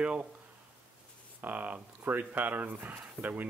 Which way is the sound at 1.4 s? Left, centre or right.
Right.